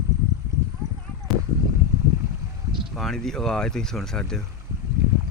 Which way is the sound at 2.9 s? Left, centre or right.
Centre.